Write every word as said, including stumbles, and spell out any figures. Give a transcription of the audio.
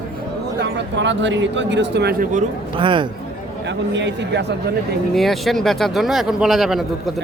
দুধ আমরা তলা ধরিনি তো, গৃহস্থ মানুষের গরু। হ্যাঁ। এখন নিয়ে আইছি বেচার জন্য, দেখি। নিয়ে আসছেন বেচার জন্য, এখন বলা যাবে না দুধ কত।